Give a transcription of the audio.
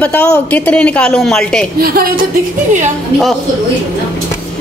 बताओ कितने निकालूं माल्टे? ये तो दिख नहीं रहा। तो लो ही लो ना।